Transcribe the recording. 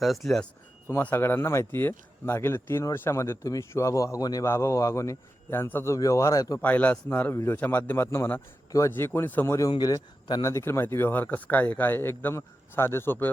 असल्यास तुम्हा सगळ्यांना माहिती आहे, मागील 3 वर्षामध्ये तुम्ही शिवाभाऊ आगोने, बाबाभाऊ आगोने यांचा जो व्यवहार आहे तो पाहिला असणार व्हिडिओच्या माध्यमातून म्हणा किंवा जे कोणी समोर येऊन गेले त्यांना देखील माहिती व्यवहार कसं काय आहे, काय आहे. एकदम साधे सोपे.